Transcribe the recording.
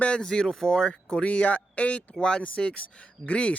704, Korea 816, Greece.